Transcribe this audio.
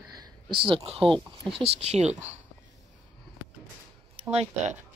This is a coat. This is cute. I like that.